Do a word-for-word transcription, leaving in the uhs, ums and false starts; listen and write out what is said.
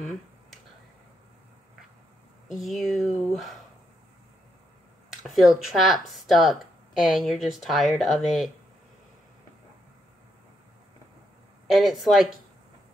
You feel trapped, stuck, and you're just tired of it. And it's like